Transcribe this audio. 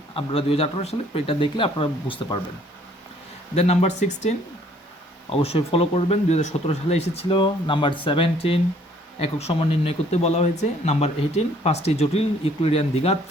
আপনারা 2018 সালে এটা দেখলে আপনারা বুঝতে পারবেন। দেন নাম্বার 16 অবশ্যই ফলো করবেন, 2017 সালে এসেছিল। নাম্বার 17 একক সমান নির্ণয় করতে বলা হয়েছে। নাম্বার 18 পাঁচটি জটিল ইউক্লিডিয়ান দ্বিঘাত।